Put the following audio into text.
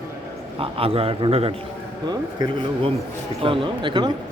రెండో దాంట్లో. తెలుగులో ఓం ఇట్లా. అవునా? ఎక్కడ?